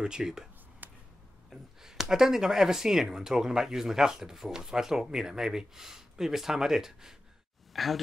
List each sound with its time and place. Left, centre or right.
0.0 s speech: centre
0.8 s a sound: right
1.5 s speech: centre
7.7 s speech: centre